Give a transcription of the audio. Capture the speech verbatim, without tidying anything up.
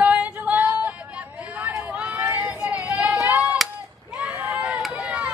Angela! You got it, one.